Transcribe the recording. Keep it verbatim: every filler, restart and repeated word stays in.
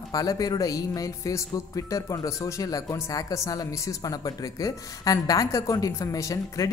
பல பேரோட email, Facebook, Twitter போன்ற சோஷியல் அக்கௌண்ட்ஸ் ஹேக்கர்ஸ்னால மிஸ்யூஸ் பண்ணப்பட்டிருக்கு. And bank account information, credit.